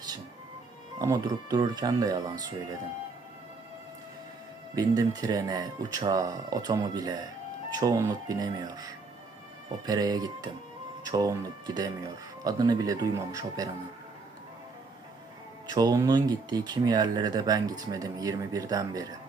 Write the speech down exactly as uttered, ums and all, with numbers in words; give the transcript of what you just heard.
İçin. Ama durup dururken de yalan söyledim. Bindim trene, uçağa, otomobile. Çoğunluk binemiyor. Operaya gittim. Çoğunluk gidemiyor. Adını bile duymamış operanın. Çoğunluğun gittiği kimi yerlere de ben gitmedim yirmi birden beri.